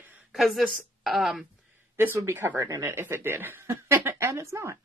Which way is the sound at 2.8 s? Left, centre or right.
Right.